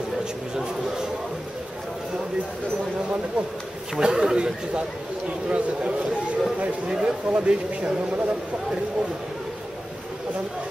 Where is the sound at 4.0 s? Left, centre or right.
Centre.